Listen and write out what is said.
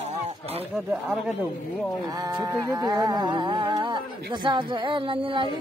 Arka de, arka de, wow, chute ke de na. Dasa jo e nani la.